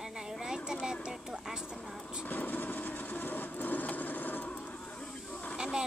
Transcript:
And I write a letter to astronauts. And I